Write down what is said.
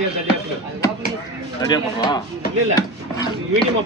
தடியா போடுவா? இல்ல இல்ல, மீடியமா.